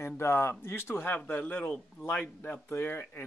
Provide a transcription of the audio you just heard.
And used to have that little light up there, and